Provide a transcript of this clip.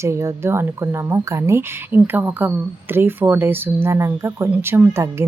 చేయొద్దు అనుకున్నాము. కానీ ఇంకా ఒక 3-4 డేస్ ఉందనంక కొంచెం తగ్గింది.